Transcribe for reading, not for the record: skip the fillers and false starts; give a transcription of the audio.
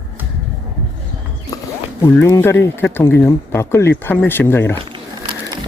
울릉다리 개통기념 막걸리 판매 시험장이라.